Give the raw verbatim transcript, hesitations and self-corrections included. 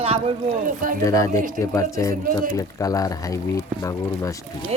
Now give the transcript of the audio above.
আপনারা দেখতে পাচ্ছেন chocolate colour hybrid মাগুর মাছটি।